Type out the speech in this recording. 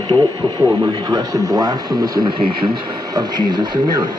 Adult performers dressed in blasphemous imitations of Jesus and Mary.